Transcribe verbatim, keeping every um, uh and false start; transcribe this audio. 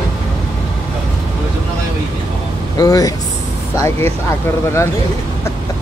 Wis, saiki akur tenan.